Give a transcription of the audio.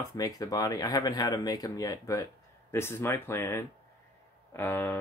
Make the body. I haven't had him make them yet, but this is my plan.